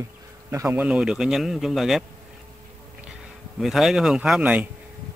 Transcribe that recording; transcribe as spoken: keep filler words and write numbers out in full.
nó không có nuôi được cái nhánh chúng ta ghép. Vì thế cái phương pháp này.